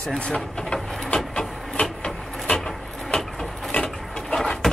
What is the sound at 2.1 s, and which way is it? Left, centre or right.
Vehicle, centre.